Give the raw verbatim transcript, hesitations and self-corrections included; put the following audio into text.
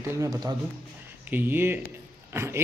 Detail में बता दूं कि ये।